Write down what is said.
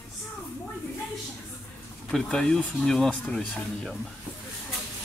Притаился, не в настрой сегодня явно.